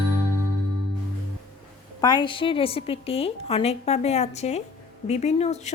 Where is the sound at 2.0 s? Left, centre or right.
Centre.